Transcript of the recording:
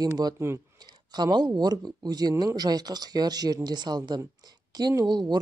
Болатын. Қамал Ор өзенінің Жайыққа құяр жерінде салынды. Кейін ол Ор.